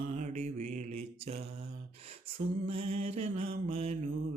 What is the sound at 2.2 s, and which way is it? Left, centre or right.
Speech, right.